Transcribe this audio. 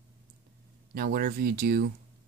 Now whatever you do,